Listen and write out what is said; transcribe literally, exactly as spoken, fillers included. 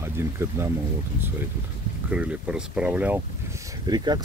Один к одному. Вот он свои тут крылья порасправлял. Река,